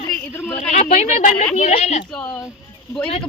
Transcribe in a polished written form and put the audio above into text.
ಇದ್ರ ಮೂಲಕ. ಸೊ ಇದಕ್ಕೆ.